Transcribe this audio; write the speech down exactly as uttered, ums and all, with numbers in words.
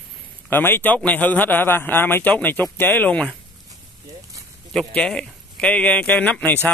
Rồi mấy chốt này hư hết rồi hả ta? À, mấy chốt này chốt chế luôn mà. Chốt chế. Cái cái, cái nắp này sao?